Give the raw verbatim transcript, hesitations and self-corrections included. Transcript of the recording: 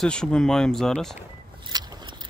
Це, що ми маємо зараз.